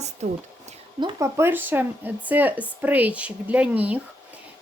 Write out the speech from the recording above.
Тут? Ну, по-перше, це спрейчик для ніг.